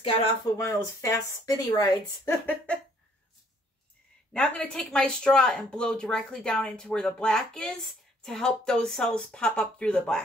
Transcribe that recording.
Got off of one of those fast spinny rides. Now I'm going to take my straw and blow directly down into where the black is to help those cells pop up through the black.